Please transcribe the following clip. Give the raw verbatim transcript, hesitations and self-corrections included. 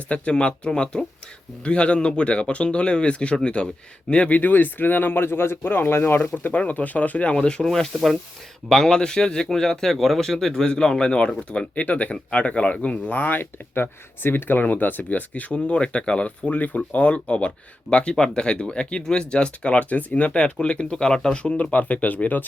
থাকছে মাত্র মাত্র দুই হাজার নব্বই টাকা। পছন্দ হলে এভাবে স্ক্রিনশট নিতে হবে, নিয়ে ভিডিও স্ক্রিনের নাম্বারে যোগাযোগ করে অনলাইনে অর্ডার করতে পারেন অথবা সরাসরি আমাদের শোরুমে আসতে পারেন। বাংলাদেশের যে কোনো জায়গা থেকে ঘরে বসে কিন্তু এই ড্রেসগুলো অনলাইনে অর্ডার করতে পারেন। এটা দেখেন আরেকটা কালার, একদম লাইট একটা সিভিট কালারের মধ্যে আছে ভিউয়ার্স, কি সুন্দর একটা colour, fully full all over. বাকি পার্ট দেখাই দেবো, একই dress just colour change, ইনারটা add করলে কিন্তু কালারটা সুন্দর পারফেক্ট আসবে। এটা হচ্ছে।